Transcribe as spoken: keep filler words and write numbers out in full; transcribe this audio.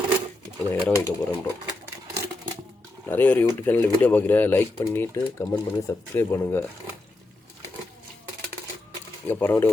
இப்போ தான் இற வைக்க போகிறேன் ப்ரோ. நிறைய பேர் யூடியூப் சேனலில் வீடியோ பார்க்குறேன், லைக் பண்ணிவிட்டு கமெண்ட் பண்ணி சப்ஸ்கிரைப் பண்ணுங்கள். இங்கே பரவாயில்ல.